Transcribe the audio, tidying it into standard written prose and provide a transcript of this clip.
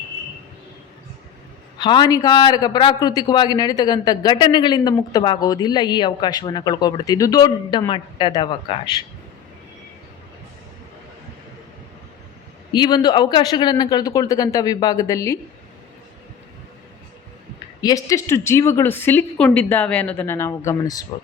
ಹಾನಿಕಾರಕ ಪ್ರಾಕೃತಿಕವಾಗಿ ನಡೀತಕ್ಕಂಥ ಘಟನೆಗಳಿಂದ ಮುಕ್ತವಾಗೋದಿಲ್ಲ. ಈ ಅವಕಾಶವನ್ನು ಕಳ್ಕೊಬಿಡುತ್ತೆ. ಇದು ದೊಡ್ಡ ಮಟ್ಟದ ಅವಕಾಶ. ಈ ಒಂದು ಅವಕಾಶಗಳನ್ನು ಕಳೆದುಕೊಳ್ತಕ್ಕಂಥ ವಿಭಾಗದಲ್ಲಿ ಎಷ್ಟೆಷ್ಟು ಜೀವಗಳು ಸಿಲುಕಿಕೊಂಡಿದ್ದಾವೆ ಅನ್ನೋದನ್ನು ನಾವು ಗಮನಿಸ್ಬೋದು.